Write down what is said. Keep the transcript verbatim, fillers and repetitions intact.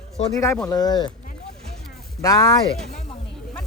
โซนนี้ได้หมดเลย ได้ ได้มองนี่มัน